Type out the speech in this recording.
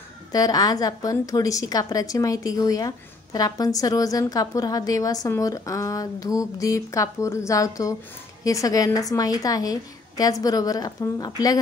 तर आज आपण थोडीशी कापराची माहिती घेऊया. तर आपण सर्वजण कापूर हा देवासमोर धूप दीप कापूर जाळतो हे सगळ्यांनाच माहीत आहे. त्याचबरोबर आपण आपल्या